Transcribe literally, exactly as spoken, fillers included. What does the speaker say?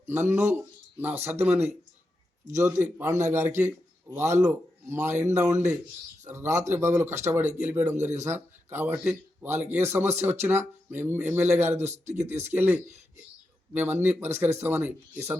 నన్ను, నా సతీమణి జ్యోతి పాండ్య గారికి వాళ్ళు మా ఎండ ఉండి రాత్రి పగలు కష్టపడి గెలిపేయడం జరిగింది సార్. కాబట్టి వాళ్ళకి ఏ సమస్య వచ్చినా మేము ఎమ్మెల్యే గారి దృష్టికి తీసుకెళ్ళి మేము అన్నీ పరిష్కరిస్తామని ఈ.